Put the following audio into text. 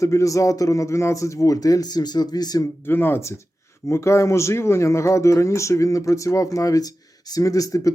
Стабілізатору на 12 вольт L7812. Вмикаємо живлення. Нагадую, раніше він не працював навіть 75.